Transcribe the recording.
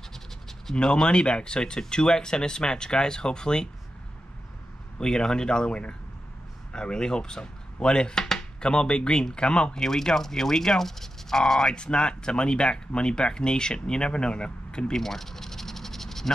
No money back. So it's a 2X and a smash, guys. Hopefully we get a $100 winner. I really hope so. What if? Come on, Big Green. Come on. Here we go. Here we go. Oh, it's not. It's a money back. Money back nation. You never know, though. Could be more. No.